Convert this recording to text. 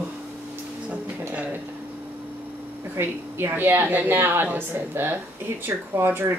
So I think I got it. Okay, yeah. Yeah, and then now I just hit the... Hit your quadrant.